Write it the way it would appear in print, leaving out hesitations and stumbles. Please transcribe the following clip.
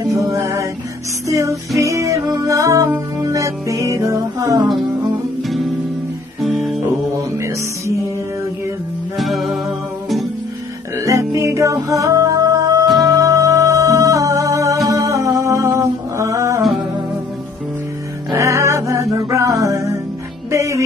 I still feel alone. Let me go home. Oh, I miss you, you know. Let me go home. I've had my run, baby.